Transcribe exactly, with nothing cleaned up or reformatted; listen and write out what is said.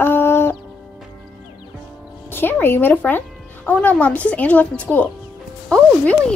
Uh, Camry, you made a friend? Oh no, Mom, this is Angela from school. Oh, really?